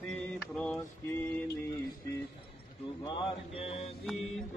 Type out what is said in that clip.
Προσκύνησις του γαρ.